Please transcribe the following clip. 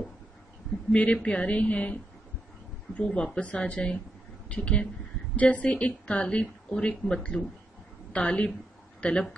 मेरे प्यारे हैं वो वापस आ जाएं, ठीक है। जैसे एक तालिब और एक मतलूब, तालिब तलब।